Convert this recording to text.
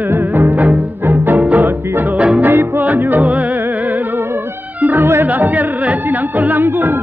Agito mi pañuelo, ruedas que rechinan con la angustia.